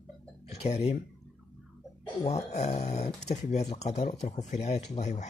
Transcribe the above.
الكريم. ونكتفي بهذا القدر، أترككم في رعاية الله وحفظه.